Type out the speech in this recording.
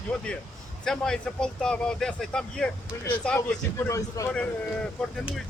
Годин. Це мається Полтава, Одеса, і там є штаб, який координують.